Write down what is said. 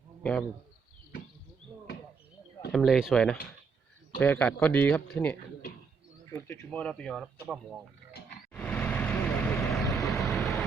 นี่ครับ ทำเลสวยนะ บรรยากาศก็ดีครับที่นี่